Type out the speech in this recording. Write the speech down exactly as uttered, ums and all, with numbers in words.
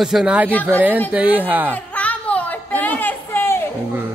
Emocionada es diferente, hija. Ramo, espérese.